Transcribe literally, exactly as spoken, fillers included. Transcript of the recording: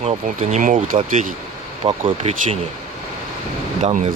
Пункта не могут ответить, по какой причине данный.